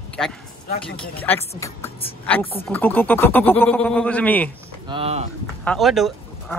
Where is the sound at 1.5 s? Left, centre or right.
Centre.